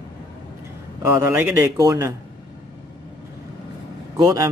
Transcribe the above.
Rồi thầy lấy cái đề côn nè, cos.